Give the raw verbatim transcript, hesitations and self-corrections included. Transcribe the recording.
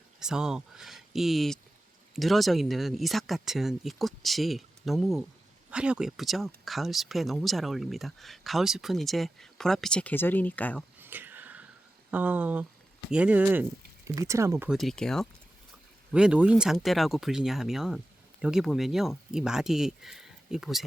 그래서 이 늘어져 있는 이삭 같은 이 꽃이 너무 화려하고 예쁘죠? 가을 숲에 너무 잘 어울립니다. 가을 숲은 이제 보랏빛의 계절이니까요. 어, 얘는 밑을 한번 보여드릴게요. 왜 노인 장대라고 불리냐 하면 여기 보면요. 이 마디 이 보세요.